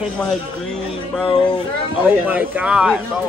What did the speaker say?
Change my hair green, bro. Oh my god, bro.